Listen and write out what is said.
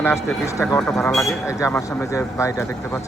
আসতে 20 টাকা অটো ভাড়া লাগে। এই যে আমার সামনে যে বাড়িটা দেখতে পাচ্ছেন।